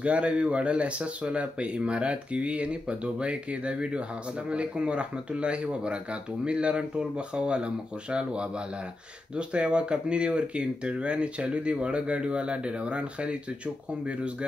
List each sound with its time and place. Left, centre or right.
0.0 s speech: right